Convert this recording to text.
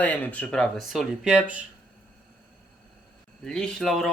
Dajemy przyprawy sól i pieprz, liść laurowy.